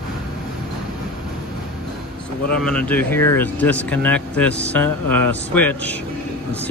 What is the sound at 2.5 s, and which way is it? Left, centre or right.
Speech, centre.